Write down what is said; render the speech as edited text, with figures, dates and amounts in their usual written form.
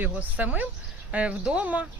Його самим вдома.